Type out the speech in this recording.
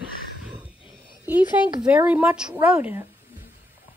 You thank very much rodent.